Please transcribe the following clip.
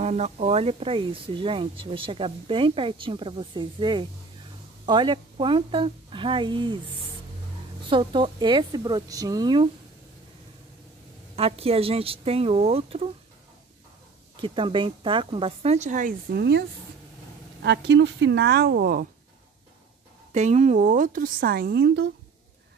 Olha para isso, gente. Vou chegar bem pertinho para vocês verem. Olha quanta raiz. Soltou esse brotinho. Aqui a gente tem outro, que também tá com bastante raizinhas. Aqui no final, ó, tem um outro saindo.